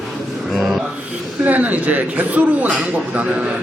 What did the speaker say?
클랜은 이제 개수로 나눈 것보다는.